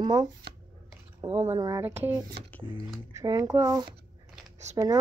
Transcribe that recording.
Alolan Raticate, Tranquill, Spinner.